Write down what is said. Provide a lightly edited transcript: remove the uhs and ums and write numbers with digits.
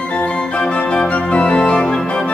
(no speech)